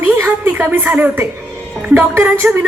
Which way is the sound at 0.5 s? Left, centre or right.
Right.